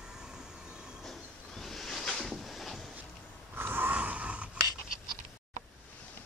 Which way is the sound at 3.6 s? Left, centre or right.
Right.